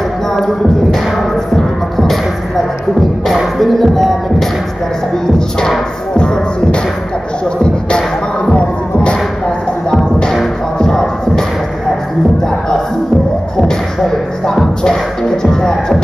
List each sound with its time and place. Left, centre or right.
3.5 s music: centre
6.1 s music: centre
8.5 s music: left
10.8 s music: centre
14.4 s music: centre